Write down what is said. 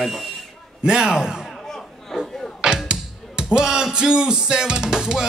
Now, 1, 2, 7, 12.